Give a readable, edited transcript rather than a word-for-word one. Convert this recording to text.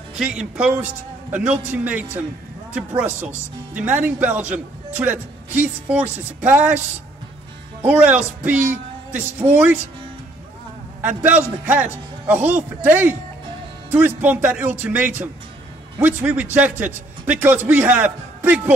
He imposed an ultimatum to Brussels, demanding Belgium to let his forces pass or else be destroyed. And Belgium had a whole day to respond to that ultimatum, which we rejected because we have big.